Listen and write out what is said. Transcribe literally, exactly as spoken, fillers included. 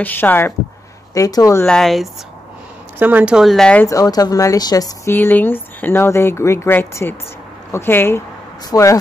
Sharp. They told lies. Someone told lies out of malicious feelings, and now they regret it. Okay? Four of